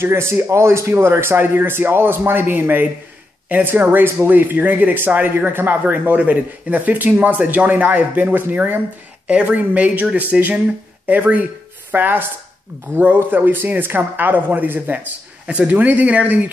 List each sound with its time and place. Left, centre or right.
0.0 s speech: right